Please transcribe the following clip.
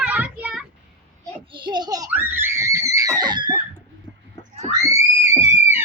Ya.